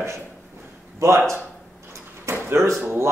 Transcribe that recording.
But there's